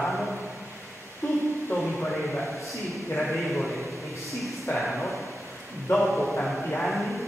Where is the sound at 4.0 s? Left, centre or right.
Left.